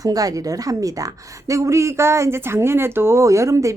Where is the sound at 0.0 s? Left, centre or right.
Right.